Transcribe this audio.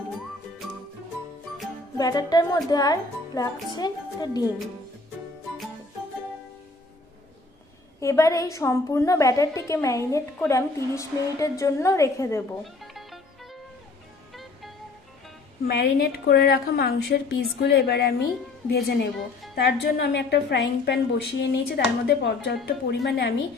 ব্যাটারটার মধ্যে আর লাগছে একটা ডিম। এবার এই সম্পূর্ণ ব্যাটারটিকে ম্যারিনেট করে আমি 30 মিনিটের জন্য রেখে দেব। ম্যারিনেট করে রাখা মাংসের পিসগুলো এবার আমি ভেজে নেব। তার জন্য আমি একটা ফ্রাইং প্যান বসিয়ে নিয়েছি, তার মধ্যে পর্যাপ্ত পরিমাণে আমি